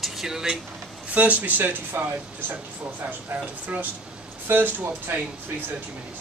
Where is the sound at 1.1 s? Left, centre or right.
Right.